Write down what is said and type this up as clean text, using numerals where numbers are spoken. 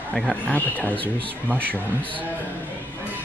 I got appetizers, mushrooms.